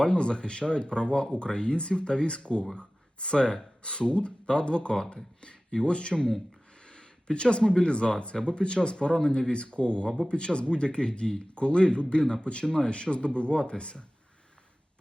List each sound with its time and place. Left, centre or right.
0.0 s speech: left
6.1 s speech: centre
6.8 s speech: left